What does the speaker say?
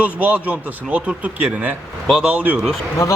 Boğaz contasını oturttuk yerine, badallıyoruz.